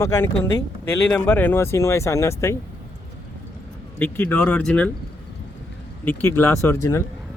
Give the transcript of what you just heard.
అమ్మకానికి ఉంది. Delhi number, NOC, invoice అన్నీ వస్తాయి. Dickey door original, dickey glass original.